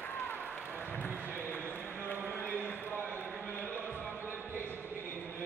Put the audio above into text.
Much appreciated. As you know, many of these fighters have given a lot of time and dedication to get here today.